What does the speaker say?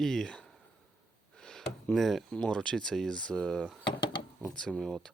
І не морочитися із оцими от.